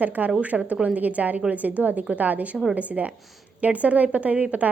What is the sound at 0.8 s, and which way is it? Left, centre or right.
A woman's voice, right.